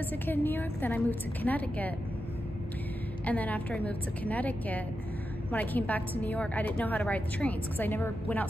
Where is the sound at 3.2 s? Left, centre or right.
Centre.